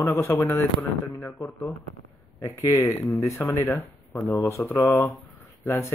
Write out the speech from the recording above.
Una cosa buena de poner el terminal corto es que de esa manera, cuando vosotros lancéis